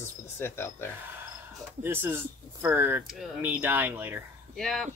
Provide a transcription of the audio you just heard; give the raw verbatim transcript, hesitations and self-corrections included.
This is for the Sith out there. This is for me dying later. Yeah.